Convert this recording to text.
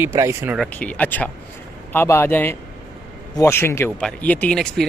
Price उन्होंने रखी हुई। अच्छा, अब आ जाएं वॉशिंग के ऊपर। ये तीन एक्सपीरियंस।